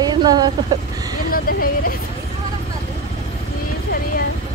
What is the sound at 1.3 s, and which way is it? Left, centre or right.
Speech, left.